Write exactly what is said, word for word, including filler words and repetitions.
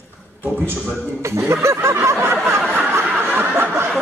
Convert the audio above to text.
To píše v letním kině.